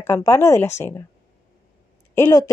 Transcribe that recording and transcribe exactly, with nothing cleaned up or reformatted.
Campana de la cena. El hotel.